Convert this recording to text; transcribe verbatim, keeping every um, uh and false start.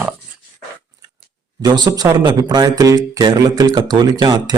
Joseph സാറിന്റെ അഭിപ്രായത്തിൽ കേരളത്തിൽ കത്തോലിക്ക.